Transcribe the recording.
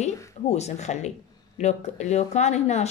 Whose نخلي. لو كان هنا.